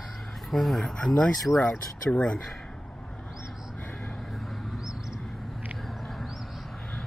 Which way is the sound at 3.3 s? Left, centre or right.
Centre.